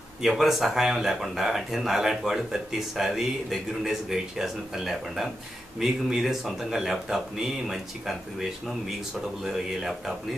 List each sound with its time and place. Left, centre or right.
0.2 s speech: centre